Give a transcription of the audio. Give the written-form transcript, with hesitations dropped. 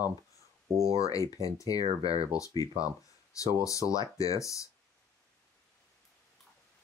Pump or a Pentair variable speed pump. So we'll select this.